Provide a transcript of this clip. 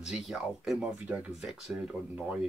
Sicher auch immer wieder gewechselt und neu.